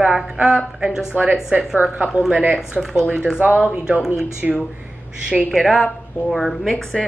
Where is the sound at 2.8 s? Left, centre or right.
Centre.